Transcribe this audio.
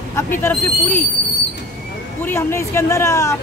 अपनी तरफ से पूरी हमने इसके अंदर।